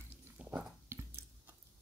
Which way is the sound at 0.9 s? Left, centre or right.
Right.